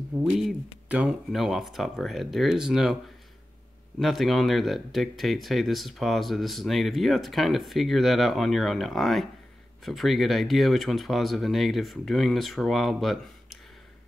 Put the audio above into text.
We don't know off the top of our head. There is nothing on there that dictates, hey, this is positive, this is negative. You have to kind of figure that out on your own. Now, I have a pretty good idea which one's positive and negative from doing this for a while, but